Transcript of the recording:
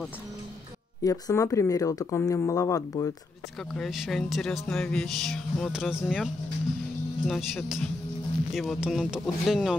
Вот. Я бы сама примерила, только он мне маловат будет. Смотрите, какая еще интересная вещь. Вот размер. Значит, и вот он удлинен.